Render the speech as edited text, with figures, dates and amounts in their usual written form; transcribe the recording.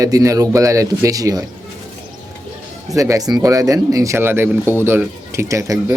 দিনে রোগবালাইটা একটু বেশি হয়। ঠিক আছে, ভ্যাকসিন করায় দেন, ইনশাল্লাহ দেখবেন কবুতর ঠিকঠাক থাকবে।